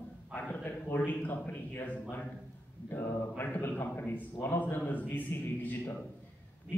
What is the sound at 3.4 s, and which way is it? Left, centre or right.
A man's voice, left.